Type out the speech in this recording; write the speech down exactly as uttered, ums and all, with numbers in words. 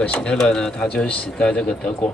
希特勒呢，他就是死在这个德国。